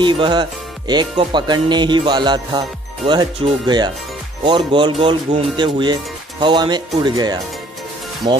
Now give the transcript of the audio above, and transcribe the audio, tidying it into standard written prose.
वह एक को पकड़ने ही वाला था, वह चूक गया और गोल गोल घूमते हुए हवा में उड़ गया।